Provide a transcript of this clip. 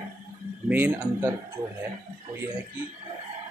Main अंतर जो है वो ये है कि।